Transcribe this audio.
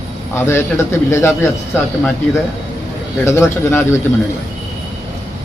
അത് ഏറ്റെടുത്ത് വില്ലേജ് ഓഫീസാക്കി മാറ്റിയത് ഇടതുപക്ഷ ജനാധിപത്യ മുന്നണിയാണ്.